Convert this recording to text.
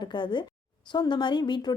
இருக்காது. ஸோ இந்த மாதிரி பீட்ரூட்.